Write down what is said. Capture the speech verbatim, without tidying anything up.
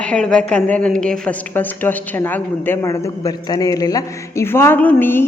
ಹೇಳಬೇಕಂದ್ರೆ ನನಗೆ first first ಅಷ್ಟು ಚೆನ್ನಾಗಿ ಮುದ್ದೆ ಮಾಡೋದಕ್ಕೆ ಬರ್ತಾನೆ ಇರಲಿಲ್ಲ. ಇವಾಗಲೂ ನೀ.